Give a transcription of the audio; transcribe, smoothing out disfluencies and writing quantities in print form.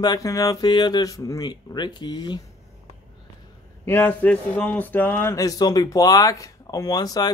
Back to another video. This is me, Ricky. Yes, this is almost done. It's gonna be black on one side,